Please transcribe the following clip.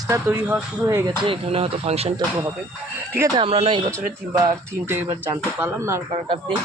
তৈরি হওয়া শুরু হয়ে গেছে, এখানে হয়তো ফাংশনটা হবে। ঠিক আছে, আমরা না এবছরের থিম বা থিমটা এবার জানতে পারলাম না কাটাতে।